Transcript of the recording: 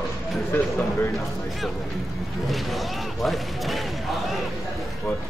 You said some very not nice stuff. What? What?